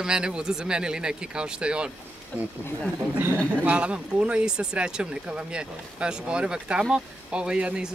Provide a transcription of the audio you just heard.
Mene budu zamenili neki kao što je on. Hvala vam puno i sa srećom neka vam je vaš boravak tamo. Ovo je jedna